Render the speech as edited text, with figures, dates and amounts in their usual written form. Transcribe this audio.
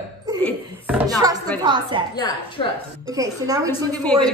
It's not Trust the process. Yeah, trust. Okay, so now we do 4 of